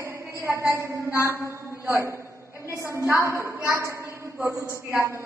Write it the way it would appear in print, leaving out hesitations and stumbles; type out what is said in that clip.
Secretary હતા, જેમનું નામ હતું મિલર્ડ, એમને સમજાવ્યું કે આ ચકલીનું ગળું જ પીળા.